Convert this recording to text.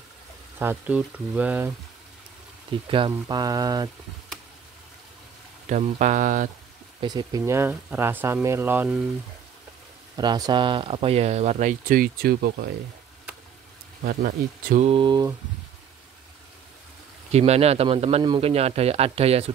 1, 2, 3, 4. Ada 4 PCB-nya rasa melon, rasa apa ya, warna hijau-hijau pokoknya, warna hijau. Gimana teman-teman, mungkin yang ada yang